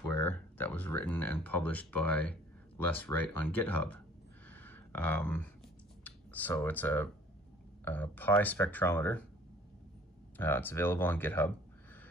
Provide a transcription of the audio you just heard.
That was written and published by Les Wright on GitHub. So it's a PiSpectrometer. It's available on GitHub.